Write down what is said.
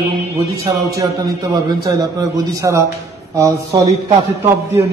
এবং গদি ছাড়াও চেয়ারটা নিতে পারবেন। চাইলে আপনারা গদি ছাড়া সলিড কাঠের টপ দিয়ে।